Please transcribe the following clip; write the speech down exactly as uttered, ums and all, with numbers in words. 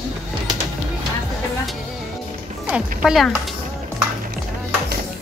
Eh, поля.